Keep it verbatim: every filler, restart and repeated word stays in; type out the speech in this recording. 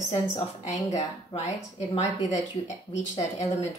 Sense of anger, right? It might be that you reach that element.